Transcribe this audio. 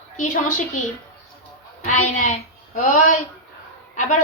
কি সমস্যা কি? আয় নাই ওই আবার।